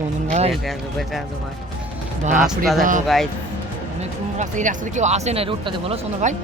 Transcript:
ভাই। বেঁকে আছো, বেঁকে আছো ভাই। রাস্তা দেখো গাইস। অনেক কোন রাস্তা, এই রাস্তাতে কেউ আসে না রোডটাতে, বলো সোনা ভাই।